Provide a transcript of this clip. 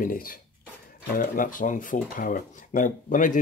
Minute. And that's on full power. Now, when I did